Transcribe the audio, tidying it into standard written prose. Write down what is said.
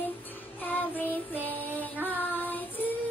Everything I do.